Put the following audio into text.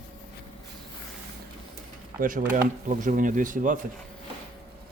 Перший варіант — блок живлення 220.